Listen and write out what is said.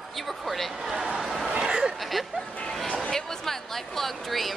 You record it. Okay. It was my lifelong dream.